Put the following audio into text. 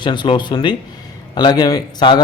వస్తుంది. అలాగే సాగర్.